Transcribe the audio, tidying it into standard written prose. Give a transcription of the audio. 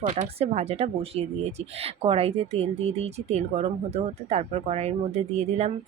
পটাক্সে ভাজাটা বসিয়ে দিয়েছি। কড়াইতে তেল দিয়ে দিয়েছি, তেল গরম হতে হতে তারপর কড়াইয়ের মধ্যে দিয়ে দিলাম।